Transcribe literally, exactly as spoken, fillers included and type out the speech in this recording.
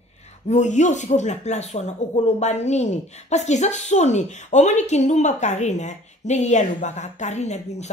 Yo yo sikoyo na place wana okoloba nini? Parce que eza soni. Omoni kindumba Karine, ndenge ye alobaka, Karine abimisa.